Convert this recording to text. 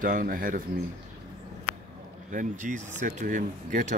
Down ahead of me. Then Jesus said to him, "Get